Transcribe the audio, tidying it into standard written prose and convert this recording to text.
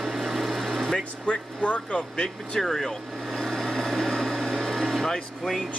Makes quick work of big material. Nice clean